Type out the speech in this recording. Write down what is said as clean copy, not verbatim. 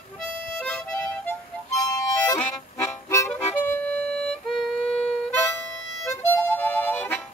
(no speech)